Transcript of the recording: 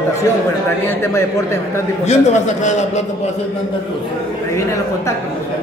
Bueno, también el tema de deporte es bastante importante. ¿Y dónde va a sacar la plata para hacer tantas cosas? Ahí vienen los contactos.